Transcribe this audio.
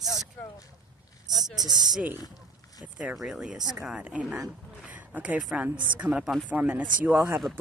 To see if there really is God. Amen. Okay, friends, coming up on 4 minutes. You all have a